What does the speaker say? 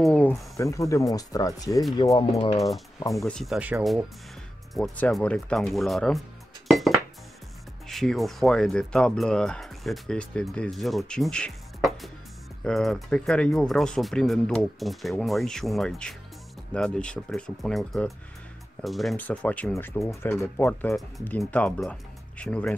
Pentru demonstrație, eu am găsit așa o țeavă rectangulară și o foaie de tablă, cred că este de 0,5, pe care eu vreau să o prind în două puncte, unul aici și unul aici. Da? Deci să presupunem că vrem să facem, nu știu, un fel de poartă din tablă și nu vrem.